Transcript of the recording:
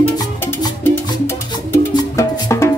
(no speech)